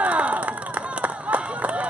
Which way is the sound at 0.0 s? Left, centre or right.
Right.